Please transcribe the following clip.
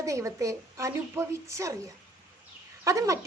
ദൈവത്തെ അനുഭവിച്ചറിയാം. അത്.